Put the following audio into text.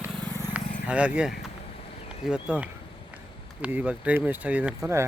ಹಾಗಾಗಿ ಇವತ್ತು ಇವಾಗ ಟೈಮ್ ಎಷ್ಟಾಗಿದೆ ಅಂತಂದರೆ.